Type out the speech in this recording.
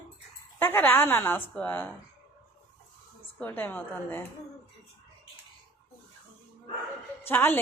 టక రా నాన్న, స్కూల్ టైం అవుతుంది. చాలు.